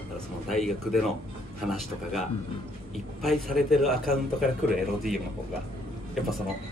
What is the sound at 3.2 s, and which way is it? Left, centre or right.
A man's voice, centre.